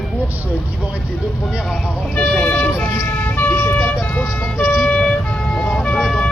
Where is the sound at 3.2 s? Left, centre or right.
Left.